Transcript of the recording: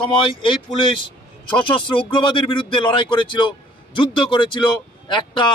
সময় এই পুলিশ সশস্ত্র উগ্রবাদীর বিরুদ্ধে লড়াই করেছিল, যুদ্ধ করেছিল। একটা।